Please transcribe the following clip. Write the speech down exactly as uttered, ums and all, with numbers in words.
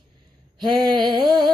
है।